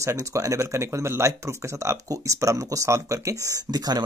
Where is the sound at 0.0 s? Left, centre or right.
Right.